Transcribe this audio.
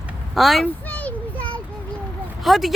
Ay. Aferin güzel bebeğim. Hadi.